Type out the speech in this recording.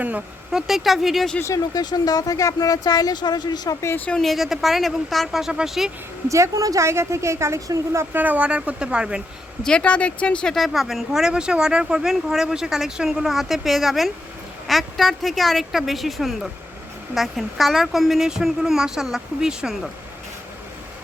জন্য। প্রত্যেকটা ভিডিও শেষে লোকেশন দেওয়া থাকে, আপনারা চাইলে সরাসরি শপে এসেও নিয়ে যেতে পারেন এবং তার পাশাপাশি যে কোনো জায়গা থেকে এই কালেকশনগুলো আপনারা অর্ডার করতে পারবেন। যেটা দেখছেন সেটাই পাবেন। ঘরে বসে অর্ডার করবেন, ঘরে বসে কালেকশনগুলো হাতে পেয়ে যাবেন। একটার থেকে আরেকটা বেশি সুন্দর। দেখেন কালার কম্বিনেশনগুলো মাশাআল্লাহ খুবই সুন্দর।